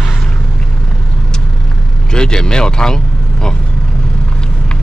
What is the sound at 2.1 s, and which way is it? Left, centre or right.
Speech, centre.